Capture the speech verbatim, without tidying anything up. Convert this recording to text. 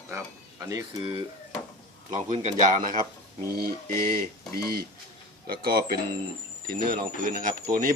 นะครับ อันนี้คือ รองพื้นกันยางนะครับ มี A B แล้วก็เป็นทินเนอร์รองพื้นนะครับ ตัวนี้